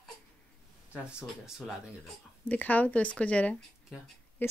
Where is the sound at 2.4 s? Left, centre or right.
Left.